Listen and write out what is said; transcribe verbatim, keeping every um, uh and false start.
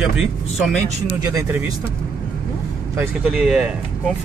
Abrir somente no dia da entrevista. Tá escrito ali, é.